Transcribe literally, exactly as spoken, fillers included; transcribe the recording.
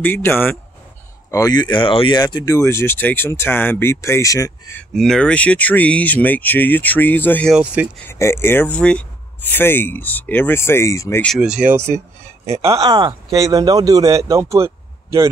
Be done. All you, uh, all you have to do is just take some time, be patient, nourish your trees, make sure your trees are healthy at every phase, every phase. Make sure it's healthy. And uh-uh, Caitlin, don't do that. Don't put dirt.